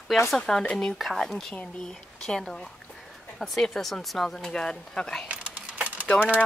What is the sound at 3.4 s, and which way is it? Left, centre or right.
Speech, centre.